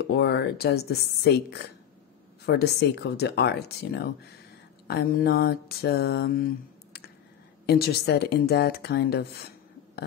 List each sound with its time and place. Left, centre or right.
0.1 s mantra: left